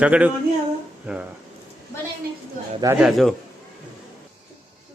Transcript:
કગડું. હા. બનાવી નાખ્યું. દાદા જો.